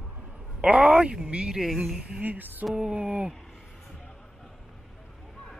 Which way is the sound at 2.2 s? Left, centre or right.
Right.